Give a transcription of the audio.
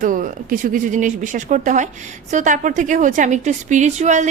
তো কিছু কিছু জিনিস বিশ্বাস করতে হয়। সো তারপর থেকে হচ্ছে আমি একটু স্পিরিচুয়াল।